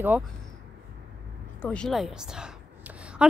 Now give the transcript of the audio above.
To źle jest. Ale